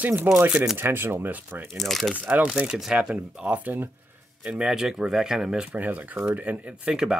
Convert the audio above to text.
Seems more like an intentional misprint, you know, because I don't think it's happened often in Magic where that kind of misprint has occurred. And think about